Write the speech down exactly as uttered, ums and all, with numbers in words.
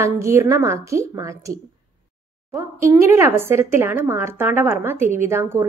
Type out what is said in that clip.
സങ്കീർണമാക്കി മാറ്റി. അപ്പോൾ ഇങ്ങനൊരു അവസരത്തിലാണ് മാർത്താണ്ഡവർമ്മ തിരുവിതാംകൂറിനെ